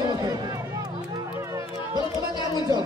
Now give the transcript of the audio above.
ବୋଲେ ତମେ କାଁ ବୋଲୁଛ?